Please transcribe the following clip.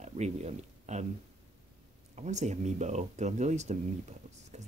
Really, I want to say amiibo, because I'm so used to amiibos, because